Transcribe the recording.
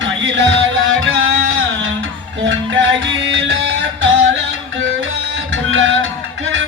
மயிலழகா கொண்டையில தாளம்பூவா புள்ள.